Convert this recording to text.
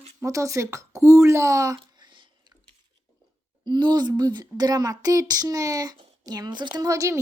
Motocykl kula. No zbyt dramatyczny. Nie wiem, o co w tym chodzi.